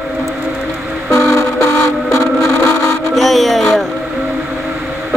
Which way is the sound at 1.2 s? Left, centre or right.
Left.